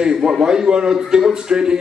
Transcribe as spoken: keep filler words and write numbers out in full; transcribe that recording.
Why you are not demonstrating?